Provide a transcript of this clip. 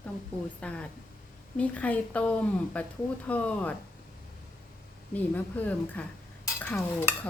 ต้องปูสาด มีไข่ต้มปลาทูทอด นี่มาเพิ่มค่ะ ข้าว